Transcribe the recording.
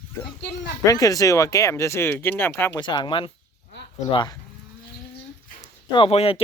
มันกินน่ะ เพิ่นขึ้นชื่อว่าแก้มซื่อๆ กินน้ำคำก็ซ่างมัน เพิ่นว่า ก็พ่อใหญ่